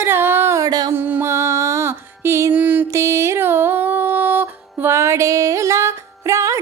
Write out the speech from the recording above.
రాడమ్మా ఇంతిరో, వాడేలా.